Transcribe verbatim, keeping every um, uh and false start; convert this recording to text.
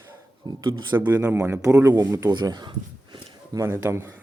Тут все буде нормально. По рульовому тоже. У мене там.